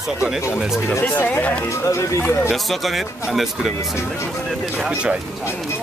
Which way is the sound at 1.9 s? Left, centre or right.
Left.